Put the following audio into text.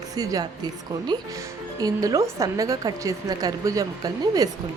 Mixie jar తీసుకొని ఇందులో సన్నగా కట్ చేసిన కర్బూజా ముక్కల్ని వేసుకుందాం.